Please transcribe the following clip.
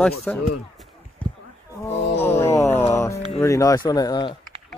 Nice turn. Oh, really nice, wasn't it? That?